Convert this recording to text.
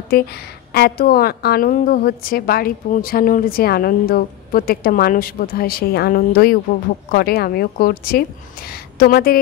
এত আনন্দ হচ্ছে, বাড়ি পৌঁছানোর যে আনন্দ, প্রত্যেকটা মানুষ বোধহয় সেই আনন্দই উপভোগ করে, আমিও করছি। তোমাদের।